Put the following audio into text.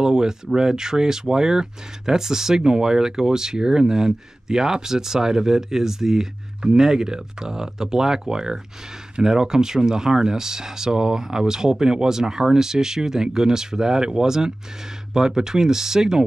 With red trace wire. That's the signal wire that goes here, and then the opposite side of it is the negative, the black wire, and that all comes from the harness. So I was hoping it wasn't a harness issue. Thank goodness for that, it wasn't. But between the signal